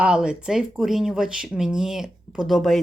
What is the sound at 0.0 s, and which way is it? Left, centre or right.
Speech, centre.